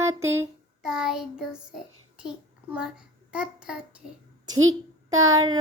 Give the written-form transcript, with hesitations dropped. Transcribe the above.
তাই দোষে ঠিক মার তাতে। ঠিক তার।